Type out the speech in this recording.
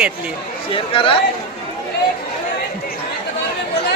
घेतली. शेअर करा.